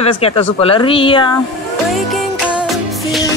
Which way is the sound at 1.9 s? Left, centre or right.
Centre.